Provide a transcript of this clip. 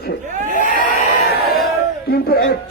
কিন্তু।